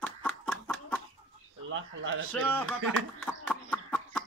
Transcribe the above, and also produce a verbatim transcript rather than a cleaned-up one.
لکھ لعنت۔